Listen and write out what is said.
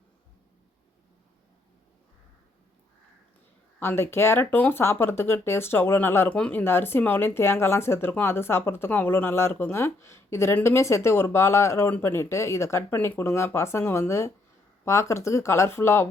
அந்த கேரட்டும் சாப்பிட்றதுக்கு டேஸ்ட்டு அவ்வளோ நல்லாயிருக்கும். இந்த அரிசி மாவுலேயும் தேங்காய்லாம் சேர்த்துருக்கோம், அது சாப்பிட்றதுக்கும் அவ்வளோ நல்லாயிருக்குங்க. இது ரெண்டுமே சேர்த்து ஒரு பாலாக ரவுண்ட் பண்ணிவிட்டு இதை கட் பண்ணி கொடுங்க. பசங்க வந்து பார்க்குறதுக்கு கலர்ஃபுல்லாக.